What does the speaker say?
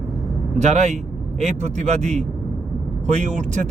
যারাই এই প্রতিবাদী হয়ে উঠছে।